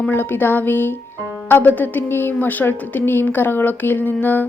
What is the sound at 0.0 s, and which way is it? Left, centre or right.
A woman's voice, left.